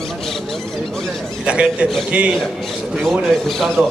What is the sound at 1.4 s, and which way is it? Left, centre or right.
Speech, centre.